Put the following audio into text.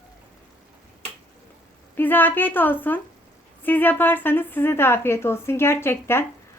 Bize afiyet olsun. Siz yaparsanız size de afiyet olsun gerçekten.